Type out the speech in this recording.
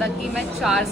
कि मैं 4